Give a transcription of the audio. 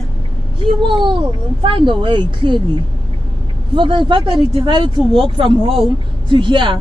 He will find a way, clearly. For the fact that he decided to walk from home to here.